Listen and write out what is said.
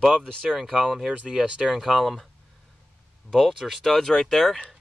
Above the steering column, here's the steering column bolts or studs right there.